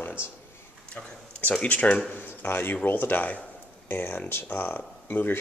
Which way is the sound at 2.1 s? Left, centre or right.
Left.